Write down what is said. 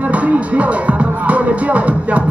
Три белый, на танцполе белый.